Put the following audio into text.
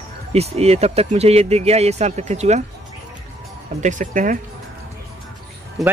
ये तब तक मुझे ये दिख गया, ये सांप का केचुआ, आप देख सकते हैं।